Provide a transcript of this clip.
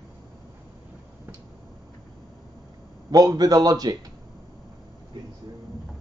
What would be the logic?